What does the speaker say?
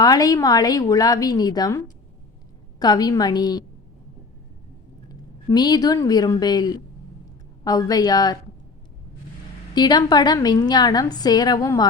காலை மாலை உலாவி நிதம் கவிமணி. மீதுன் விரும்பேல். ஔவையார். திடம்பட மெய்ஞ்ஞானம் சேரவும்.